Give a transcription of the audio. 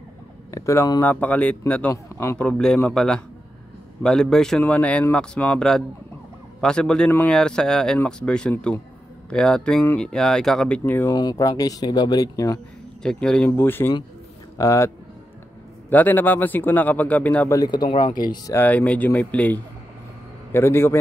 Ito lang napakaliit na to ang problema pala. Bali version 1 na NMAX mga brad. Possible din na mangyari sa NMAX version 2. Kaya tuwing ikakabit nyo yung crankcase nyo, ibabalik nyo, check nyo rin yung bushing. At dati napapansin ko na kapag binabalik ko tong crankcase ay medyo may play. Pero hindi ko